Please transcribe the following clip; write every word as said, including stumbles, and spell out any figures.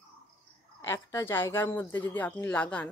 একটা জায়গার মধ্যে যদি আপনি লাগান।